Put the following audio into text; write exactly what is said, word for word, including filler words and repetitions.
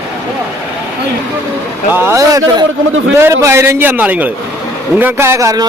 ആ, അത് ഇതൊരു പതിനഞ്ച് തന്നാ നിങ്ങള്. നിങ്ങൾക്കായ കാരണം.